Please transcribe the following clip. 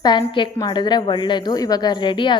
PAN cake ಮಾಡಿದ್ರೆ ಒಳ್ಳೆಯದು. ಇವಾಗ ರೆಡಿ.